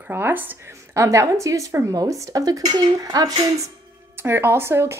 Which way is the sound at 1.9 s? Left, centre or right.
Right.